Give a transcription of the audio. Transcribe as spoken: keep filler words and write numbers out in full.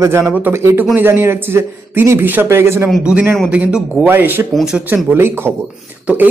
জানাবো। তবে এটুকুনি জানিয়ে রাখছি যে তিনি ভিসা পেয়ে গেছেন এবং দুদিনের মধ্যে কিন্তু গোয়ায় এসে পৌঁছচ্ছেন বলেই খবর। তো এই।